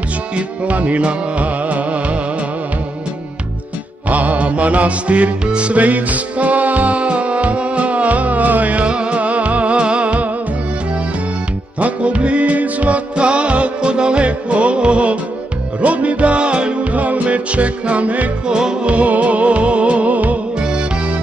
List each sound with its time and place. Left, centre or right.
0.7 s music: right
4.1 s music: right
8.8 s music: right
11.8 s music: right
16.9 s music: right
18.5 s music: centre
18.9 s music: right